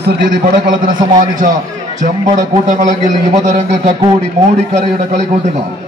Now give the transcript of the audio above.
ചെയ്ത് പടക്കളത്തിന് സമ്മാനിച്ച ചെമ്പട കൂട്ടങ്ങളെങ്കിൽ യുവതരംഗ് കക്കോടി മോടിക്കരയുടെ കളിക്കൂട്ടുകാർ.